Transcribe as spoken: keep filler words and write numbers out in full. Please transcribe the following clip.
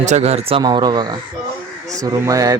आमच्या घरचा मावरा बघा, सुरमई आहे.